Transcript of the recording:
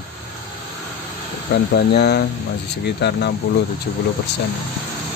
Ban-bannya masih sekitar 60-70%.